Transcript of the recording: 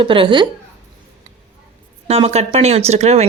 பிறகு நாம் கட் பண்ணி வச்சுருக்கிற.